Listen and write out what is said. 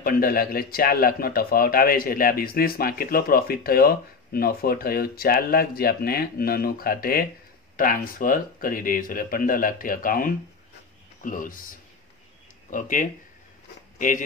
15 લાખ, એટલે 4 લાખનો તફાવત આવે છે. એટલે આ બિઝનેસમાં કેટલો પ્રોફિટ થયો? નફો થયો 4 લાખ, જે આપણે નનુ ખાતે ટ્રાન્સફર કરી દઈશું. એટલે 15 લાખથી account close. Okay, એ જ.